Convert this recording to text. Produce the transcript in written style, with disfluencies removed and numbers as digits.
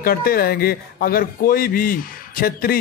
करते रहेंगे। अगर कोई भी क्षेत्रीय।